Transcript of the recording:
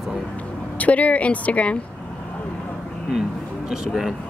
Phone. Twitter or Instagram? Instagram.